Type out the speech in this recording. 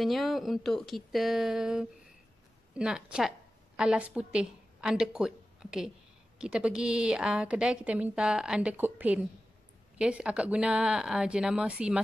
Untuk kita nak cat alas putih, undercoat. Okey. Kita pergi kedai, kita minta undercoat paint. Okey, akak guna jenama C.